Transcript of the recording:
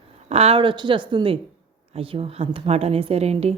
ఆవిడొచ్చి చేస్తుంది. అయ్యో, అంత మాట అనేసారేంటి?